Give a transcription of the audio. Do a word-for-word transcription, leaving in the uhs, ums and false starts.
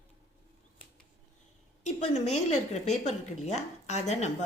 இப்போ இந்த மேலே இருக்கிற பேப்பர் இருக்கு இல்லையா, அதை நம்ம.